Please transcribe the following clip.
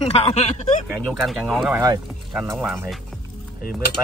Càng vô canh càng ngon các bạn ơi. Canh không làm thiệt. Thêm cái.